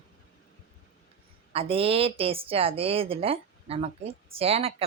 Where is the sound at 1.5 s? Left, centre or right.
Right.